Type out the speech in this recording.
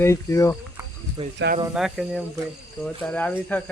ગયો ભાઈ, સારો નાખે ને એમ ભાઈ. તો અત્યારે આવી થાક.